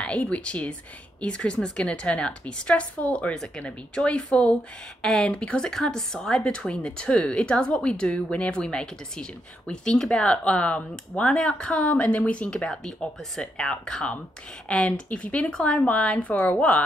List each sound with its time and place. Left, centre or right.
0.0 s speech: centre